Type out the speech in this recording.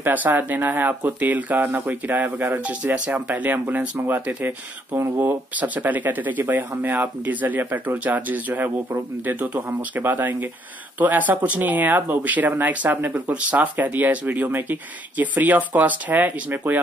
पैसा देना है आपको तेल का, ना कोई किराया वगैरह। जैसे हम पहले एम्बुलेंस मंगवाते थे तो वो सबसे पहले कहते थे कि भाई हमें आप डीजल या पेट्रोल चार्जेस जो है वो दे दो तो हम उसके बाद आएंगे। तो ऐसा कुछ नहीं है। अब बशीर अहमद नाइक साहब ने बिल्कुल साफ कह दिया इस वीडियो में कि ये free of cost है, इसमें कोई।